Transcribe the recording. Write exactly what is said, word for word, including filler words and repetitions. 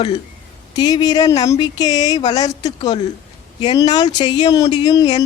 தீவிர நம்பிக்கையை வளர்த்துக்கொள். என்னால் செய்ய முடியும்.